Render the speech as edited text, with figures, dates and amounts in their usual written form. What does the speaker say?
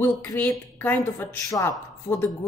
Will create kind of a trap for the good.